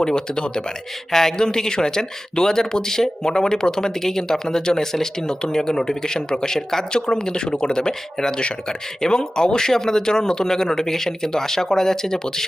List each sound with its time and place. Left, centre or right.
0.0 s speech: left